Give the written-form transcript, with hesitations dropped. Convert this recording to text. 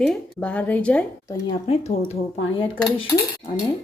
બહાર રહી જાય. તો અહીંયા આપણે થોડું થોડું પાણી એડ કરીશું અને